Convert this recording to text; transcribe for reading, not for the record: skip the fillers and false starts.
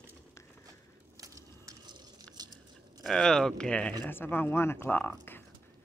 Okay, that's about 1 o'clock.